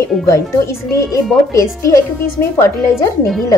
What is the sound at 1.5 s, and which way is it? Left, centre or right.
Speech, left.